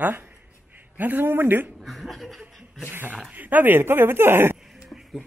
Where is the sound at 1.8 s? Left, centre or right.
Centre.